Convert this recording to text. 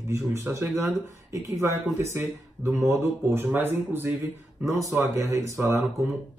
De julho está chegando e que vai acontecer do modo oposto. Mas, inclusive, não só a guerra eles falaram, como